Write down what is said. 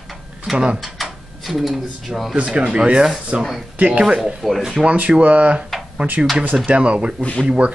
What's going on? Tuning this drum. This is going to be some awful footage. Why don't you give us a demo? What are you working?